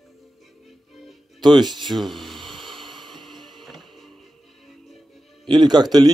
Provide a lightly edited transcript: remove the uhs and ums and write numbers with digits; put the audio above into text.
То есть, или как-то.